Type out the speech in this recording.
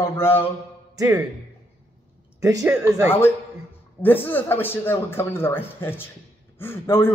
Bro. Dude, this shit is like... This is the type of shit that would come into the right pantry. No, we